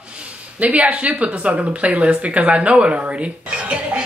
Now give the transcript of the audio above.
Maybe I should put the song on the playlist because I know it already.